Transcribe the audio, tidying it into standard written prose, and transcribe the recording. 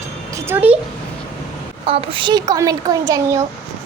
খিচুড়ি? অবশ্যই কমেন্ট করে জানিও।